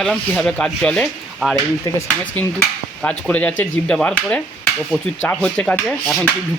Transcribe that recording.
দেখালাম কীভাবে কাজ চলে। আর এই দিক থেকে সমেশ কিন্তু কাজ করে যাচ্ছে, জিপটা বার করে। ও প্রচুর চাপ হচ্ছে কাজে, এখন জিপ।